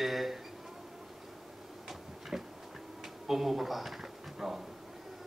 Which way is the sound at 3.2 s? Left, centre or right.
Centre.